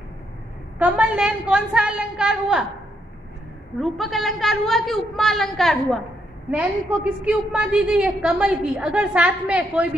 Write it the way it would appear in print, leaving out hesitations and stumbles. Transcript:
कमल नयन कौन सा अलंकार हुआ? रूपक अलंकार हुआ कि उपमा अलंकार हुआ? नयन को किसकी उपमा दी गई है? कमल की। अगर साथ में कोई भी।